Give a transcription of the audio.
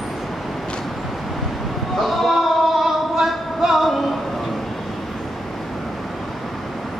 الله أكبر.